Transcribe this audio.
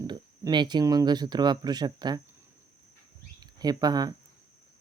Matching मंगळसूत्र वापरू शकता. हे पहा.